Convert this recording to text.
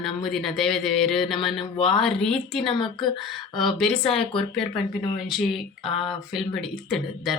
ನಂಬುದಿನ ದೈವ ದೇವೆರ್ ನಮನ್ ವಾ ರೀತಿ ನಮಕ್ ಬೆರಿಸಾಯ ಕೊರ್ಪೆರ್ ಪನ್ಪಿನ ಒಂಜಿ ಆ ಫಿಲ್ಮ್ ಇತ್ತುಂಡು.